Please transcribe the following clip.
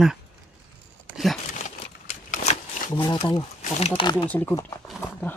Na. Halika. Gumalaw tayo. Papunta tayo doon sa likod. Tara.